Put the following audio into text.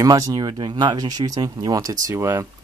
Imagine you were doing night vision shooting and you wanted to